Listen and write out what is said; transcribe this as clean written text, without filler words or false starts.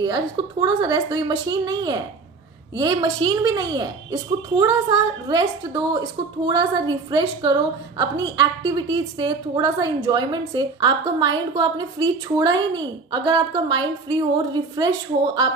यार इसको थोड़ा सा रेस्ट दो, ये मशीन नहीं है, ये मशीन भी नहीं है, इसको थोड़ा सा रेस्ट दो, इसको थोड़ा सा रिफ्रेश करो अपनी एक्टिविटीज से, थोड़ा सा इंजॉयमेंट से। आपका माइंड को आपने फ्री छोड़ा ही नहीं। अगर आपका माइंड फ्री हो, रिफ्रेश हो, आप।